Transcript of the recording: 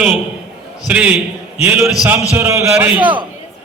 శ్రీ ఏలూరి సాంబశివరావు గారి.